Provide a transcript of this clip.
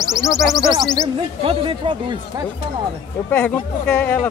Não pergunto assim. Nem canta nem produz, presta pra nada. Eu pergunto porque ela.